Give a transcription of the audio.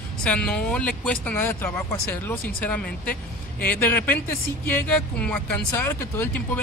O sea, no le cuesta nada de trabajo hacerlo, sinceramente. De repente sí llega como a cansar, que todo el tiempo.